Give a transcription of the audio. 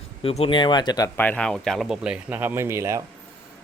คือพูดง่ายว่าจะตัดปลายทางออกจากระบบเลยนะครับ ไม่มีแล้ว